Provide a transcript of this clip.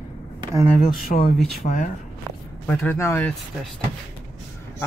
And I will show you which wire, but right now let's test it.